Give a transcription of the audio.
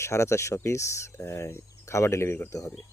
450 piece খাবার delivery করতে হবে।